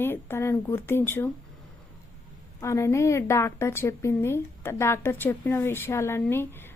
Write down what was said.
తనని గుర్తించు అనని డాక్టర్ చెప్పింది. డాక్టర్ చెప్పిన విషయాలన్నీ.